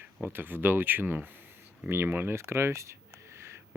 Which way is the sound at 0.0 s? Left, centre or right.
Right.